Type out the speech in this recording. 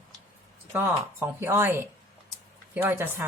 ก็ของพี่อ้อย พี่อ้อยจะใช้